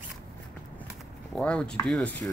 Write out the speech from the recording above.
Why would you do this to